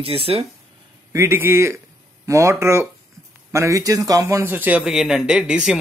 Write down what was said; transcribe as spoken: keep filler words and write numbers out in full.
వీటికి మోటార్ మనం యూజ్ చేసిన కాంపౌండ్స్ వచ్చేటప్పటికి ఏంటంటే డీసీ.